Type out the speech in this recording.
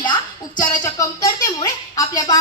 उपचाराच्या कमतरतेमुळे आपल्या.